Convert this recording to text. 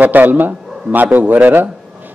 बोतलमा माटो घोरेर।